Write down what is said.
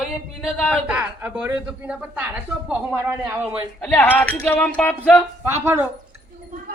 એ પીને જ આવ્યો તો. બળ્યો તો પીના, પણ તારા ચો ફોહો મારવાને આવે મય? એટલે હાચું કહેવામાં પાપ છે? પાફાનો.